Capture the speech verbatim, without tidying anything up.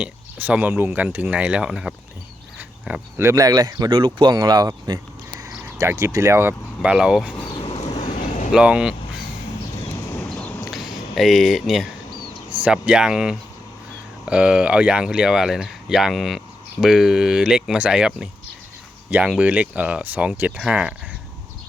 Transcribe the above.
ซ่อมบำรุงกันถึงไหนแล้วนะครับนี่ ครับเริ่มแรกเลยมาดูลูกพ่วงของเราครับนี่ จากคลิปที่แล้วครับบาเรา ลอง ไอเนี่ย สับยาง เอ่อเอายางเขาเรียกว่าอะไรนะยางเบอร์เล็กมาใส่ครับนี่ ยางเบอร์เล็กเอ่อสองเจ็ดห้า